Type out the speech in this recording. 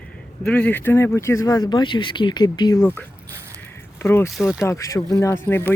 Друзі, хто-небудь із вас бачив, скільки білок? Просто отак, щоб нас не боялися.